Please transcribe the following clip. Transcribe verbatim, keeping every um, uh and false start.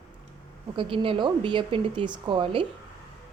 ఒక గిన్నెలో బియ్యపిండి తీసుకోవాలి.